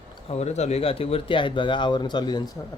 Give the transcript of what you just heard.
आवरण चालू आहे का? ते वरती आहेत बघा, आवरण चालू आहे त्यांचं.